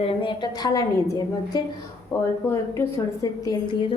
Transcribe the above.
আমি একটা থালা নিয়েছি, এর মধ্যে অল্প একটু সরষের তেল দিয়ে দেবো।